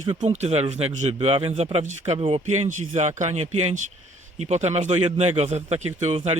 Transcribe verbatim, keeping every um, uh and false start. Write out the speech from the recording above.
Punkty za różne grzyby, a więc za prawdziwka było pięć i za kanie pięć i potem aż do jednego, za takie, które uznaliśmy.